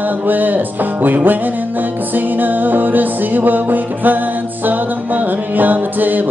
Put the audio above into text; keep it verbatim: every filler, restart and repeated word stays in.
West. We went in the casino to see what we could find. Saw the money on the table.